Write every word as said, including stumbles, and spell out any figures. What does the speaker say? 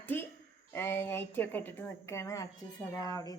നൈറ്റിയൊക്കെ ഇട്ടിട്ട് നിൽക്കുകയാണ്. അച്ചൂസ് അതാ അവിടെ.